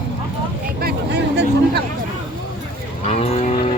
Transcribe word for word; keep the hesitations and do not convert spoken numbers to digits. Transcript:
ไอ้บ้านให้มันได้สูงเท่ากัน